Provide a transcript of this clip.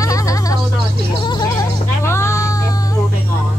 So naughty. Okay, never mind. Let's moving on.